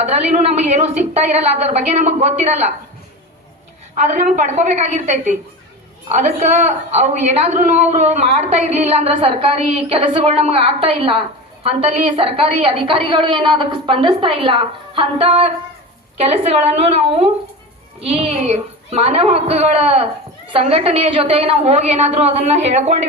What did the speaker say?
ಅದರಲ್ಲಿನೂ ನಮಗೆ ಏನೂ ಸಿಗ್ತಾ ಇರಲ್ಲ, ಅದ್ರ ಬಗ್ಗೆ ನಮಗೆ ಗೊತ್ತಿರಲ್ಲ, ಆದ್ರೆ ನಮಗೆ ಪಡ್ಕೋಬೇಕಾಗಿರ್ತೈತಿ. ಅದಕ್ಕೆ ಅವು ಏನಾದ್ರೂ ಅವರು ಮಾಡ್ತಾ ಇರ್ಲಿಲ್ಲ ಅಂದ್ರೆ ಸರ್ಕಾರಿ ಕೆಲಸಗಳು ನಮಗೆ ಆಗ್ತಾ ಇಲ್ಲ. ಅಂತಲ್ಲಿ ಸರ್ಕಾರಿ ಅಧಿಕಾರಿಗಳು ಏನೋ ಅದಕ್ಕೆ ಸ್ಪಂದಿಸ್ತಾ ಇಲ್ಲ. ಅಂತ ಕೆಲಸಗಳನ್ನು ನಾವು ಈ ಮಾನವ ಹಕ್ಕುಗಳ ಸಂಘಟನೆಯ ಜೊತೆಗೆ ನಾವು ಹೋಗಿ ಏನಾದರೂ ಅದನ್ನ ಹೇಳ್ಕೊಂಡು.